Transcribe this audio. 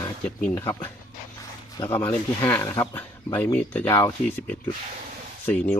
7 มิลนะครับ แล้วก็มาเล่มที่ 5 นะครับ ใบมีดจะยาวที่ 11.4 นิ้ว